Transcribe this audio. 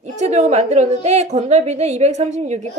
입체도형을 만들었는데 겉넓이는 236이고.